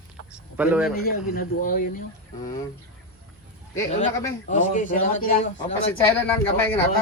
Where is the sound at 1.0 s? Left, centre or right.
Left.